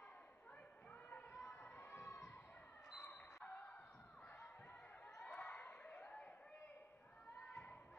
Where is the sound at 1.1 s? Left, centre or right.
Left.